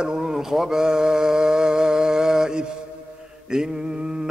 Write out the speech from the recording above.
الْخَبَائِثِ. إِنَّ.